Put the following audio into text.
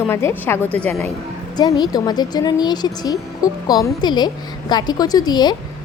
তোমাদের স্বাগত জানাই। যে আমি তোমাদের জন্য নিয়ে এসেছি খুব কম তেলে গাঠি কচু দিয়ে।